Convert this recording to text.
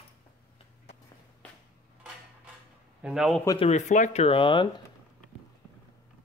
And now we'll put the reflector on.